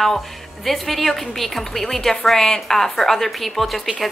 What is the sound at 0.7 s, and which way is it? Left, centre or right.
A woman's voice, centre.